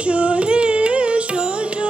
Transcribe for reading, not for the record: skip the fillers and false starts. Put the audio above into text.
হে।